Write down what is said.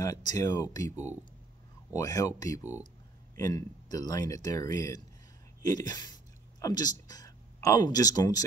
Not tell people or help people in the lane that they're in. I'm just going to say.